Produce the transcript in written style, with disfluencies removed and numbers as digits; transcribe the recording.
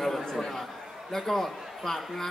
แล้วก็ฝากงาน